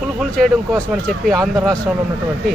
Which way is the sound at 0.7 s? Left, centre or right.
Centre.